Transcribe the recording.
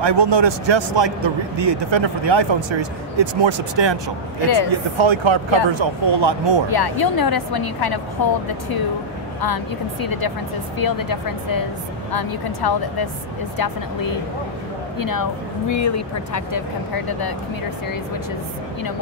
I will notice, just like the Defender for the iPhone series, it's more substantial. It is. The polycarb covers a whole lot more. Yeah, you'll notice when you kind of hold the two, you can see the differences, feel the differences. You can tell that this is definitely, you know, really protective compared to the commuter series, which is, you know,